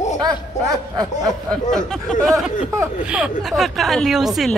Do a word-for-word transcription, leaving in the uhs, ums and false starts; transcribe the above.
Nakakaaliw sila.